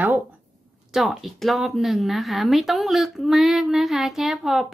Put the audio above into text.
เจาะอีกรอบหนึ่งนะคะไม่ต้องลึกมากนะคะแค่พอ